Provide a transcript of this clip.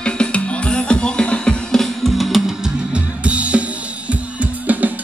เอาเลยครับผม